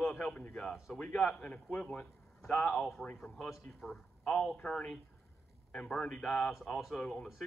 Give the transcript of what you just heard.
Love helping you guys. So we got an equivalent die offering from Husky for all Kearney and Burndy dies, also on the